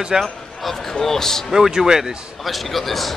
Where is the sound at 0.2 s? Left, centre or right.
Centre.